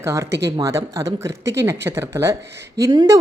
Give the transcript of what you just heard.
கார்த்திகை மாதம், அதுவும் கிருத்திகை நட்சத்திரத்தில் இந்த